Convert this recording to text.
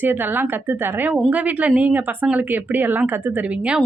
விஷயத்தெல்லாம் கற்று தர்றேன். உங்கள் வீட்டில் நீங்கள் பசங்களுக்கு எப்படியெல்லாம் கற்று தருவீங்க?